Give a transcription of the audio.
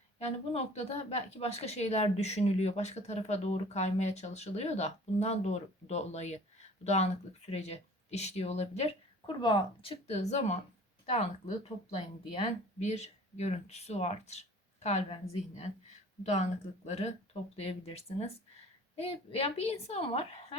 Yani bu noktada belki başka şeyler düşünülüyor, başka tarafa doğru kaymaya çalışılıyor da bundan dolayı bu dağınıklık süreci işliyor olabilir. Kurbağa çıktığı zaman dağınıklığı toplayın diyen bir görüntüsü vardır. Kalben, zihnen bu dağınıklıkları toplayabilirsiniz. Yani bir insan var.